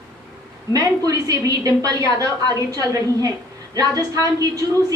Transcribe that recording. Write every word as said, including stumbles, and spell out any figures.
मैनपुरी से भी डिंपल यादव आगे चल रही हैं। राजस्थान की चूरू।